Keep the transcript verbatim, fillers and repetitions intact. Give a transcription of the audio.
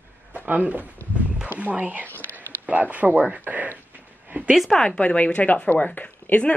Um, put my bag for work. This bag, by the way, which I got for work, isn't it?